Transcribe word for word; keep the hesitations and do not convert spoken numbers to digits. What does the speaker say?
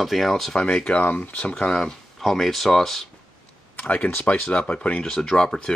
Something else, if I make um, some kind of homemade sauce, I can spice it up by putting just a drop or two.